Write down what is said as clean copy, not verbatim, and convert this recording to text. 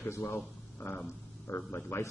As well, or like life.